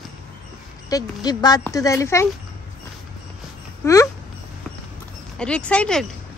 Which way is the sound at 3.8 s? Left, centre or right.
Centre.